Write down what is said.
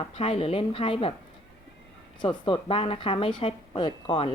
ไพ่หรือเล่นไพ่แบบ สดๆบ้างนะคะ ไม่ใช่เปิดก่อน